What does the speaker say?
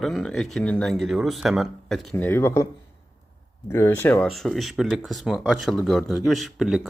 Etkinliğinden geliyoruz. Hemen etkinliğe bir bakalım. Şey var, şu işbirlik kısmı açıldı gördüğünüz gibi işbirlik.